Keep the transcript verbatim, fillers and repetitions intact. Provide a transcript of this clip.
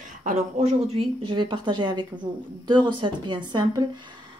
Alors aujourd'hui, je vais partager avec vous deux recettes bien simples.